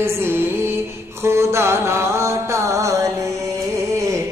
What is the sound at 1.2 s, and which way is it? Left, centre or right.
Music, right.